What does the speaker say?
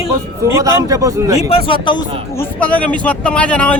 सुरुवात आमच्यापासून झाली. मी पण स्वतः ऊस उत्पादक आहे. मी स्वतः माझ्या नावाने.